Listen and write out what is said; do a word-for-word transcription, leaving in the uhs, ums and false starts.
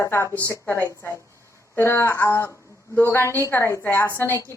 अभिषेक करायचा आहे. तर दोघांनी करायचा आहे, असं नाही की.